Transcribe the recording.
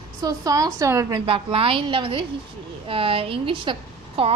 So songs download பண்ணி பார்க்கலாம். இல்லை வந்து இங்கிலீஷில்.